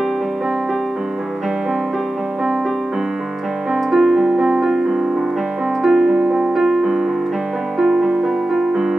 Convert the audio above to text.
(no speech)